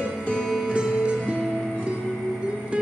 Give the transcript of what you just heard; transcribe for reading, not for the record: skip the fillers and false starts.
(no speech)